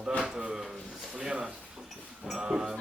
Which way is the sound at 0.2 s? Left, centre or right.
Right.